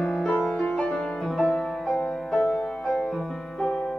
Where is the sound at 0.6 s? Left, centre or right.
Left.